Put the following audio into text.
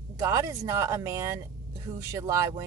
God is not a man who should lie.